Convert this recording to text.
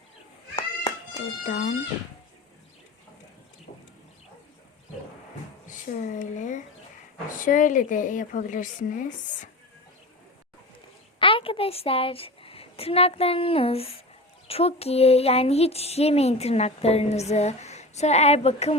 Buradan şöyle şöyle de yapabilirsiniz. Arkadaşlar, tırnaklarınız çok iyi. Yani hiç yemeyin tırnaklarınızı. Sonra eğer bakım